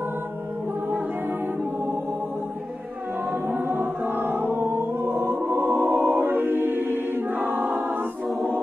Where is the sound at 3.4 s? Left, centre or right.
Right.